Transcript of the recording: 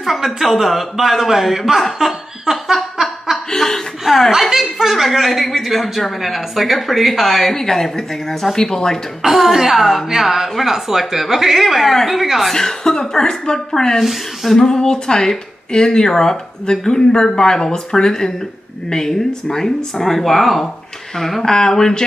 From Matilda, by the way. All right. I think, for the record, I think we do have German in us, like a pretty high. We got everything in us. Our people like to. Yeah, we're not selective. Okay, anyway, right. Moving on. So the first book printed with movable type in Europe, the Gutenberg Bible, was printed in Mainz. I don't know. Wow. I don't know. When J.